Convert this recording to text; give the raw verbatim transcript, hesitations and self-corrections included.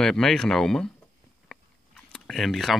Heb meegenomen. En die gaan